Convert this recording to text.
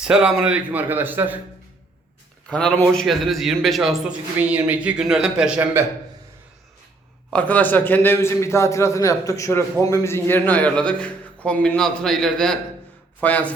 Selamünaleyküm arkadaşlar. Kanalıma hoş geldiniz. 25 Ağustos 2022 günlerden Perşembe. Arkadaşlar, kendi evimizin bir tadilatını yaptık. Şöyle kombimizin yerini ayarladık. Kombinin altına ileride fayans.